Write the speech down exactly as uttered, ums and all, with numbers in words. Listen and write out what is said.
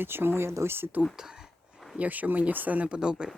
Чому я досі тут, якщо мені все не подобається?